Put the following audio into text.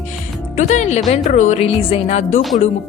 2011లో release అయిన దూకుడు.